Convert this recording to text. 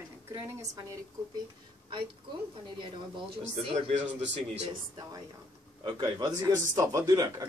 Kroning is wanneer die koppie uitkom, wanneer jy daai bulging sien. Is dit wat ek besig is om te sien hierso? Dis daai, ja. Okay, wat is die eerste stap? Wat doen ek? Ek